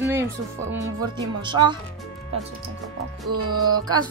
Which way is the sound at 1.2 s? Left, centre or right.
Centre.